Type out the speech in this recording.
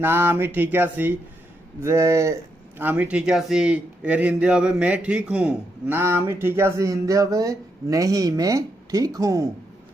না আমি ঠিক আছি, যে আমি ঠিক আছি এর হিন্দি হবে মে ঠিক হুঁ। না আমি ঠিক আছি হিন্দি হবে নেহি মে ঠিক হুঁ।